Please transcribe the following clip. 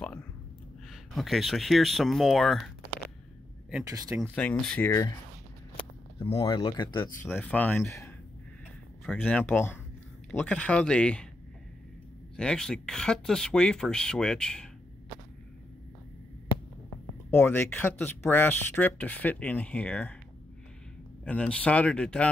Fun. Okay, so here's some more interesting things here. The more I look at this, that I find, for example, look at how they actually cut this wafer switch, or they cut this brass strip to fit in here and then soldered it down.